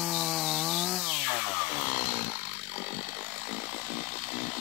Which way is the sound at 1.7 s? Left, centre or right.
Right.